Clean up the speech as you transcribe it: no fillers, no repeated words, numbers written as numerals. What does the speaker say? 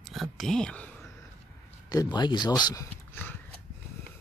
Oh, damn. This bike is awesome.